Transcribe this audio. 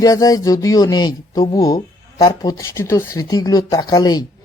রাজাই যদিও নেই, তবুও তার প্রতিষ্ঠিত স্মৃতিগুলো তাকালেই।